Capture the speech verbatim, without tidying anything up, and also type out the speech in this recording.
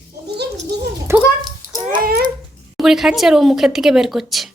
করে খাচ্ছে আর ও মুখের থেকে বের করছে।